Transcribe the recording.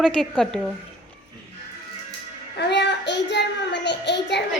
করে কেক কাটে ও। আমি এই জন্ম মানে এই জন্ম।